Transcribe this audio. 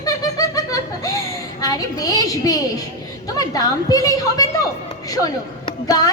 আরে বেশ বেশ, তোমার দাম পেলেই হবে তো। শোনো, গান।